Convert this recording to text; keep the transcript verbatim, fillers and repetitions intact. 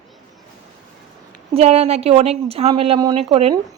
যারা নাকি অনেক ঝামেলা মনে করেন।